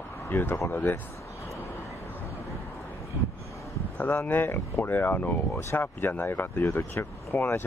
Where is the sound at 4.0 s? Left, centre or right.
Left.